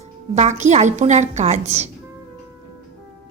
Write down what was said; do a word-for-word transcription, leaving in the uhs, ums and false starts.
বাকি আলপনার কাজ।